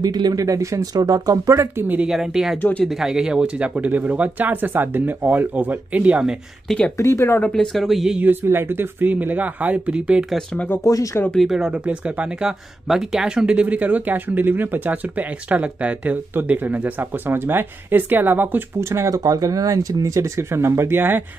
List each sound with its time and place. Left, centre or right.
0.0 s speech: right
0.9 s speech: right
2.0 s speech: centre
7.0 s speech: left
7.3 s speech: centre
8.2 s speech: right
10.5 s speech: left
10.8 s speech: left
11.3 s speech: centre; by 18.6 s right
18.8 s speech: right
20.3 s speech: right